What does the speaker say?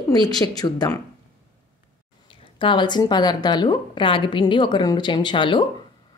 Milk shake చూద్దాం. కావాల్సిన పదార్థాలు: రాగిపిండి ఒక 2 చెంచాలు,